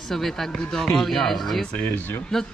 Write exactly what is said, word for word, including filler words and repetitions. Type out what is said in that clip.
Sobie tak budował, jeździł. Ja bym sobie jeździł. No.